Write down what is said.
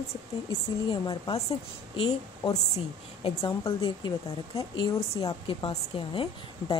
सकते हैं। इसीलिए हमारे पास ए और सी एग्जाम्पल दे के बता रखा है, ए और सी आपके पास क्या है,